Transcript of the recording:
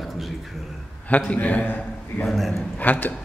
Vele. Hát igen. Igen. Nem. Hát.